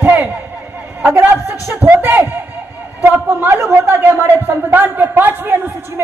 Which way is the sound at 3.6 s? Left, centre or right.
Right.